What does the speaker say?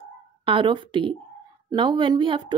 R of t. Now when we have to